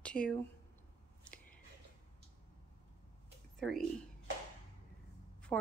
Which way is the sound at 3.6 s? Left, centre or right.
Centre.